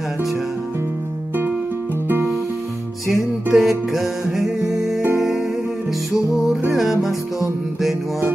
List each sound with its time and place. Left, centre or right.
2.0 s music: right
3.5 s music: centre
6.8 s music: centre